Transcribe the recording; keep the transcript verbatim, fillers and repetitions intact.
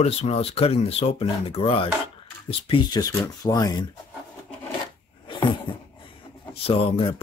Notice when I was cutting this open in the garage, this piece just went flying. So I'm gonna